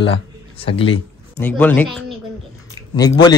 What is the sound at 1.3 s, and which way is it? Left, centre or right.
A man's voice, centre.